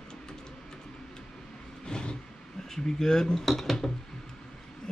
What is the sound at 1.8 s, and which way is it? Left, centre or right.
Vehicle, left.